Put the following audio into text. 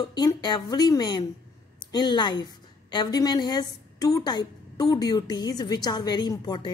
In every man in life, every man has two duties which are very important.